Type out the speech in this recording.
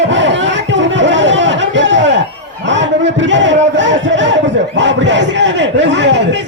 மாட்டு உரிமையாளர். மாண்புமிகு பிற்படுத்தப்பட்ட.